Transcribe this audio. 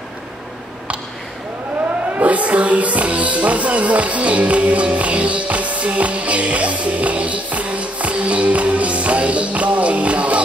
Boys call you sexy, and you don't care what they say. See, every time you turn around, you see. Right about now.